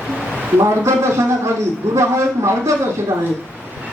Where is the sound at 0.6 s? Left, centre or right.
Right.